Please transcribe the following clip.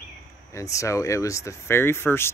And so it was the very first